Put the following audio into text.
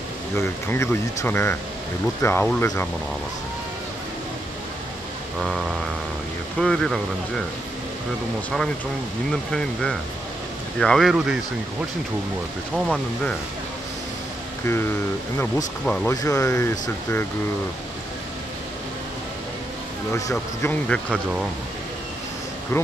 여기 경기도 이천에 롯데 아울렛에 한번 와봤어요. 아, 이게 토요일이라 그런지 그래도 뭐 사람이 좀 있는 편인데 야외로 돼 있으니까 훨씬 좋은 것 같아요. 처음 왔는데 그 옛날 모스크바 러시아에 있을 때 그 러시아 국영백화점 그런.